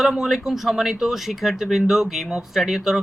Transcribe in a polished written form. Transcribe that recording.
আসসালামু আলাইকুম সম্মানিত শিক্ষার্থীবৃন্দ, গেম অফ স্টাডির তরফ।